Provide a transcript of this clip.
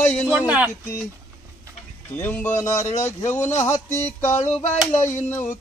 सोड ना. किती लिंब नारळ घेऊन हाती काळूबाईला इनव.